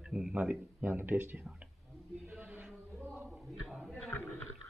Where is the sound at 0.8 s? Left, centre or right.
Right.